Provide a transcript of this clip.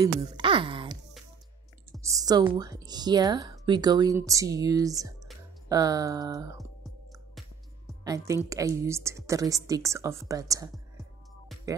We move on. So here we're going to use, I think I used 3 sticks of butter.